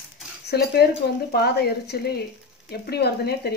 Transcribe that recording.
சில பேருக்கு வந்து பாத எரிச்சல் எப்படி வருதுன்னே தெரியும்.